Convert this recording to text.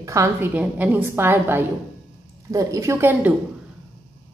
Confident and inspired by you. That if you can do.